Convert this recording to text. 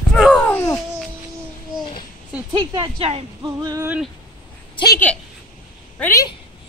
So take that giant balloon. Take it. Ready?